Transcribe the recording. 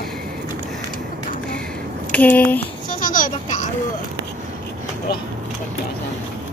OK。雙山都係筆架喎。好啦，筆架山。